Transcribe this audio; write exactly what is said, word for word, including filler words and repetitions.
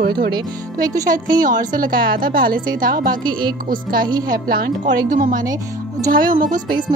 थोड़े थोड़े। तो एक तो शायद कहीं और से लगाया था, पहले से ही था, बाकी एक उसका ही है प्लांट। और एक दो मम्मा ने जहाँ भी मम्मा को स्पेस।